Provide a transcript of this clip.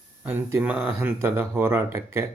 ಅಂತಿಮ ಹಂತದ ಹೋರಾಟಕ್ಕೆ.